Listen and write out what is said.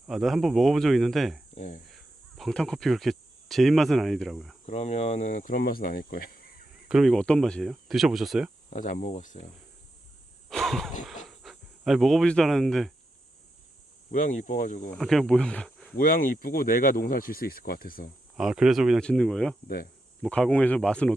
아, 나 한번 먹어본 적 있는데 예. 방탄커피 그렇게 제 입맛은 아니더라고요. 그러면은 그런 맛은 아닐 거예요. 그럼 이거 어떤 맛이에요? 드셔보셨어요? 아직 안 먹었어요. 아니, 먹어보지도 않았는데. 모양이 이뻐가지고. 아, 그냥 모양만. 모양이 이쁘고 내가 농사를 질 수 있을 것 같아서. 아, 그래서 그냥 짓는 거예요? 네. 뭐 가공해서 맛은